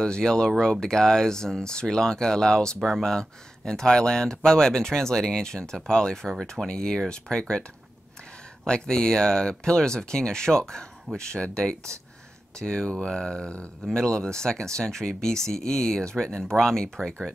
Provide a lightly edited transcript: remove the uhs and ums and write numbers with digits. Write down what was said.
Those yellow-robed guys in Sri Lanka, Laos, Burma, and Thailand. By the way, I've been translating ancient Pali for over 20 years, Prakrit. Like the pillars of King Ashok, which date to the middle of the 2nd century BCE, is written in Brahmi Prakrit.